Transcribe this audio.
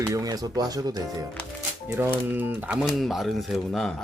이용해서 또 하셔도 되세요. 이런 남은 마른 새우나.